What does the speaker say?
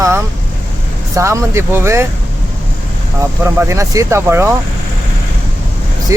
சாமந்தி பூவு, அப்புறம் பார்த்தீங்கன்னா சீத்தாப்பழம்.